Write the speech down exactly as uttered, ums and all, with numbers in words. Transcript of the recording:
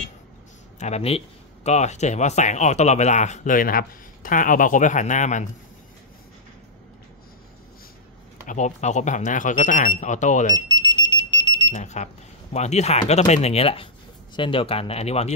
อ่าแบบนี้ก็จะเห็นว่าแสงออกตลอดเวลาเลยนะครับ ถ้าเอาบาร์โค้ดไปผ่านหน้ามัน เอาบาร์โค้ดไปผ่านหน้าเขาก็จะอ่าน auto เลย นะครับ วางที่ฐานก็จะเป็นอย่างนี้แหละ เช่นเดียวกันนะ อันนี้วางที่